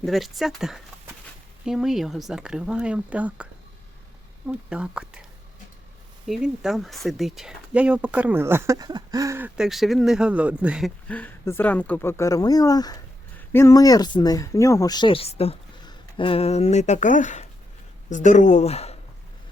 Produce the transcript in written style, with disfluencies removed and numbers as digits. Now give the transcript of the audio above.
Дверцята. І ми його закриваємо так. Отак от. І він там сидить. Я його покормила, так що він не голодний. Зранку покормила. Він мерзне, в нього шерсть не така здорова.